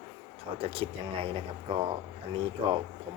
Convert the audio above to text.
เขาจะคิดยังไงนะครับ ก็อันนี้ก็ผม